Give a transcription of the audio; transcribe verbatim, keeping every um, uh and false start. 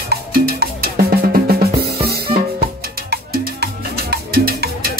(no speech)